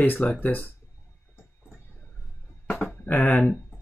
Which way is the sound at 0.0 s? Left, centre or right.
Left.